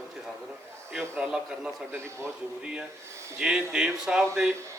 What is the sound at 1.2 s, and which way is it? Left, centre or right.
Speech, centre.